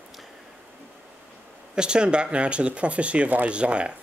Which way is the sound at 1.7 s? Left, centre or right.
Centre.